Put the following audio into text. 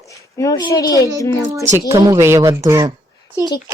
చిక్కము వేయవద్దు.